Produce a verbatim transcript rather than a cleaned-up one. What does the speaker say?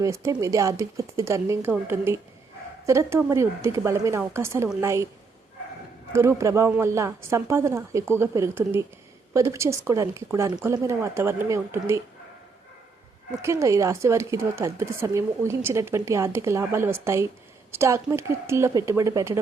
వేస్తే మీది ఆర్థిక పరిస్థితి గణనీయంగా ఉంటుంది. స్థిరత్వం మరియు వృద్ధికి బలమైన అవకాశాలు ఉన్నాయి. గురువు ప్రభావం వల్ల సంపాదన ఎక్కువగా పెరుగుతుంది. పొదుపు చేసుకోవడానికి కూడా అనుకూలమైన వాతావరణమే ఉంటుంది. ముఖ్యంగా ఈ రాశి వారికి ఇది ఒక అద్భుత సమయము. ఊహించినటువంటి ఆర్థిక లాభాలు వస్తాయి. స్టాక్ మార్కెట్లో పెట్టుబడి పెట్టడం.